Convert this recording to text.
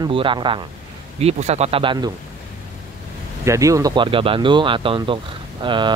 Burangrang di pusat kota Bandung. Jadi untuk warga Bandung atau untuk